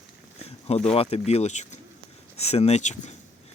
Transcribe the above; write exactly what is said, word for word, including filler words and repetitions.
Годувати білочок, синичок.